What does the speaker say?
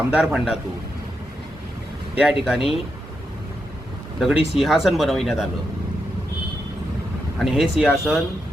आमदार फंडातून त्या ठिकाणी दगडी सिंहासन बनविण्यात आलं आणि हे सिंहासन.